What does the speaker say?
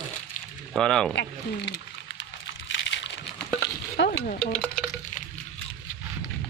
Ngon không? Cạch. Ôi.